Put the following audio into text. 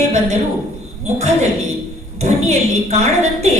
ಬಂದರೂ ಮುಖದಲ್ಲಿ, ಧ್ವನಿಯಲ್ಲಿ ಕಾಣದಂತೆ.